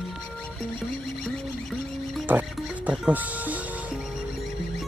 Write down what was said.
Strike, strike bos.